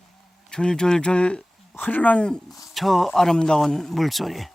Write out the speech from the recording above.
줄줄줄 흐르는 저 아름다운 물소리.